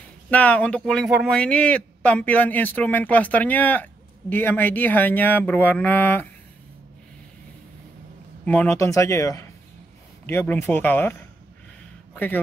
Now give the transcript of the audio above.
Nah, untuk Wuling Formo ini tampilan instrumen clusternya di MID hanya berwarna monoton saja ya. Dia belum full color. Oke,